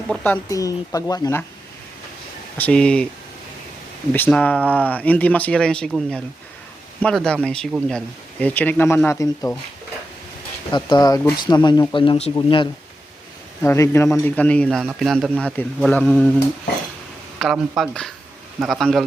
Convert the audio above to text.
Importanteng paggawa nyo na. Kasi imbis na hindi masira yung sigunyal, madadama yung sigunyal. Eh, chinek naman natin to. At goods naman yung kanyang sigunyal. Narinig nyo naman din kanina na pinandar natin. Walang kalampag. Nakatanggal.